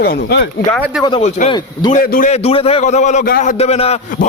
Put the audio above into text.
কেন গায়ে হাত দিয়ে কথা বলছো? দূরে দূরে দূরে থেকে কথা বলো, গায়ে হাত দেবে না।